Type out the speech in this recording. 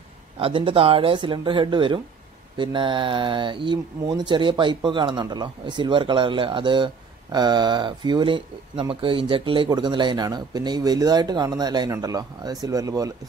അതിൻ്റെ താഴെ cylinder head വരും. പിന്നെ ഈ 3 ചെറിയ പൈപ്പ് കാണുന്നുണ്ടല്ലോ സിൽവർ കളറിൽ, അത് ഫ്യൂല് നമുക്ക് ഇഞ്ചക്ടറിലേക്ക് കൊടുക്കുന്ന ലൈനാണ്. പിന്നെ ഈ വലുതായിട്ട് കാണുന്ന ലൈൻ ഉണ്ടല്ലോ, അത് സിൽവറിൽ പോലെ.